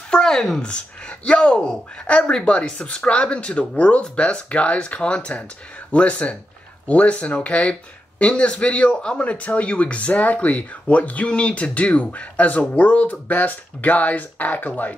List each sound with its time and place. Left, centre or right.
0.1 s a man's voice: centre; by 15.0 s left